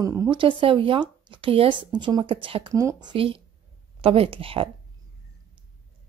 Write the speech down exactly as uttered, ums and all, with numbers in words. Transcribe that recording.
متساوية، القياس نتوما كتحكموا فيه بطبيعة الحال.